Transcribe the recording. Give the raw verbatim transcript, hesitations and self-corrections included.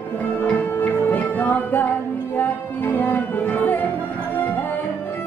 Mais quand elle lui a pris un baiser, elle.